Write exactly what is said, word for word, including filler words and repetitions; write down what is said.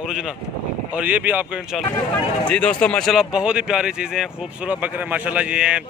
Original. और ये भी आपको इंशाल्लाह जी दोस्तों माशाल्लाह बहुत ही प्यारी चीज़ें हैं, खूबसूरत बकरे माशाल्लाह ये हैं।